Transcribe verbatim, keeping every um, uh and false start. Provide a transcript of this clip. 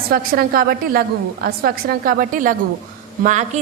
హ్రస్వాక్షరం కాబట్టి లఘువు, హ్రస్వాక్షరం కాబట్టి లఘువు. మాకి.